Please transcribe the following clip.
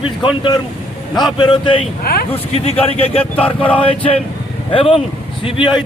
24 ঘন্টার না পেরোতেই দুষ্কৃতিকারীকে গ্রেপ্তার করা হয়েছে এবং সিবিআই।